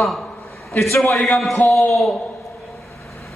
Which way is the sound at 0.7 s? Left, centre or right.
Left.